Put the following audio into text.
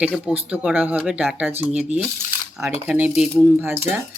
এটাকে পোস্ত করা হবে ডাঁটা ঝিঙে দিয়ে। আর এখানে বেগুন ভাজা।